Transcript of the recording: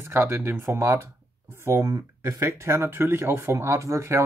Karte in dem Format. Vom Effekt her natürlich, auch vom Artwork her.